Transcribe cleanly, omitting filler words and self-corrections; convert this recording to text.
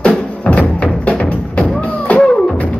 (no speech)